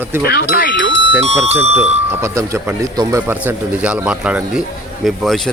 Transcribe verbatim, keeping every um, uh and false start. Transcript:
ప్రతి ఒక్కరూ ten percent అబద్ధం చెప్పండి, తొంభై పర్సెంట్ నిజాలు మాట్లాడండి. మీ భవిష్యత్.